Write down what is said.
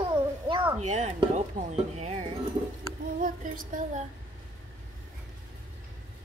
No. Yeah, no pulling hair. Oh, look, there's Bella.